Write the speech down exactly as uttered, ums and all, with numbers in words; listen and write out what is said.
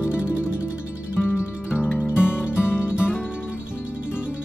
(no speech)